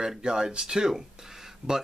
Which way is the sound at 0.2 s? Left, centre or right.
Right.